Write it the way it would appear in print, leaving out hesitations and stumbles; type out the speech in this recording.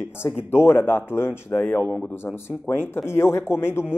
seguidora da Atlântida aí ao longo dos anos 50, e eu recomendo